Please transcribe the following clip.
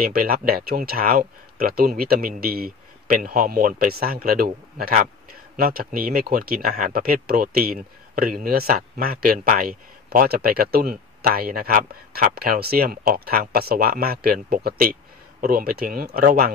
องไปรับแดดช่วงเช้ากระตุ้นวิตามินดีเป็นฮอร์โมนไปสร้างกระดูกนะครับนอกจากนี้ไม่ควรกินอาหารประเภทโปรตีนหรือเนื้อสัตว์มากเกินไปเพราะจะไปกระตุ้นไตนะครับขับแคลเซียมออกทางปัสสาวะมากเกินปกติ รวมไปถึงระวัง